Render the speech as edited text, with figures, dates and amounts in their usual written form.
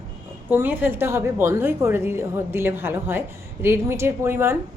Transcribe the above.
কমিয়ে ফেলতে হবে, বন্ধই করে দিলে ভালো হয়। রেড মিটের পরিমাণ।